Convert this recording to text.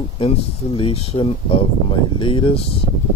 Installation of my latest